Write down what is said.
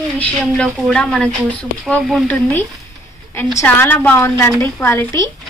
విషయంలో కూడా మనకు సూపర్బ్ ఉంటుంది అండ్ చాలా బాగుందండి క్వాలిటీ.